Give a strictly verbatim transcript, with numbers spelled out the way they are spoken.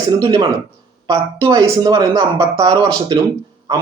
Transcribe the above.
തുല്യമാണ്. പത്ത് വയസ്സെന്ന് പറയുന്നത് അമ്പത്താറ് വർഷത്തിനും.